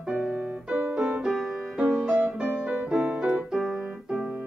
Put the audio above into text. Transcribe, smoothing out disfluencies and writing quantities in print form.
(no speech)